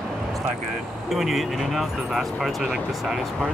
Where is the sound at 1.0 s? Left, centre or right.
Centre.